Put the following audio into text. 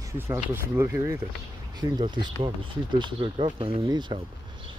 She's not supposed to live here either. She can go to Strawberry. This is her girlfriend who needs help.